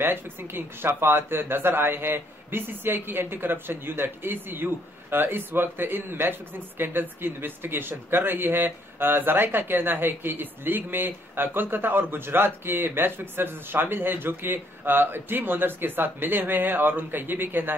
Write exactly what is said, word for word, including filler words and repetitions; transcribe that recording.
Match fixing के इंकशाफात नजर आए हैं। B C C I की anti corruption unit A C U इस वक्त इन match fixing scandals की इन्वेस्टिगेशन कर रही है। जराये का कहना है कि इस लीग में कोलकाता और गुजरात के मैच फिक्सर्स शामिल हैं, जो कि टीम ओनर्स के साथ मिले हुए हैं और उनका ये भी कहना।